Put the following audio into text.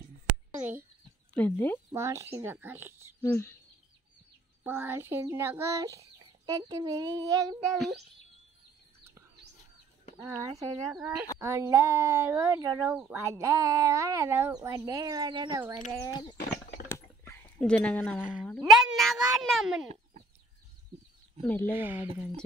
ఏంది? జనగణమన. మెల్లగా వాడు మంచిగా.